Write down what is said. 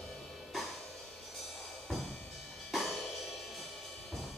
(no speech)